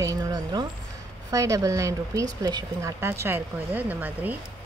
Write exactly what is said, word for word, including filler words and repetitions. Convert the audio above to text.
செயினோட வந்துடும். Five double nine rupees plus shipping. Attach ஆகிருக்கும் இது இந்த மாதிரி.